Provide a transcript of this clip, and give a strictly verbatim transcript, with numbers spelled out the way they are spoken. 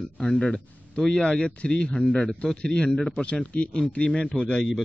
Hundred, तो ये आ गया थ्री हंड्रेड, तो three hundred percent की इंक्रीमेंट हो जाएगी।